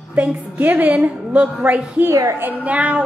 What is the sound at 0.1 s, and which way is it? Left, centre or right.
A woman's voice, right.